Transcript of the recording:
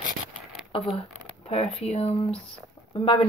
Other perfumes. I'm buying.